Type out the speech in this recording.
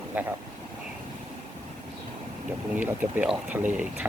นะครับ เดี๋ยวพรุ่งนี้เราจะไปออกทะเลอีกครั้ง